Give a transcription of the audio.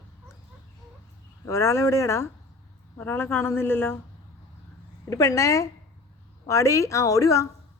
ഒരാളെവിടെയാടാ? ഒരാളെ കാണുന്നില്ലല്ലോ. ഇടി പെണ്ണേ, വാടി. ആ ഓടി വാ.